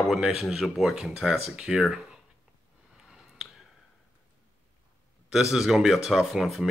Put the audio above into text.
Cowboy Nation, it's your boy Kentastic here. This is going to be a tough one for me.